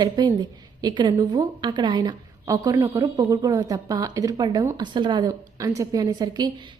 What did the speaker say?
సరిపోయింది. ఇక్కడ నువ్వు, అక్కడ ఆయన, ఒకరినొకరు పొగుడుకోవడం తప్ప ఎదురుపడడం అస్సలు రాదు అని చెప్పి అనేసరికి.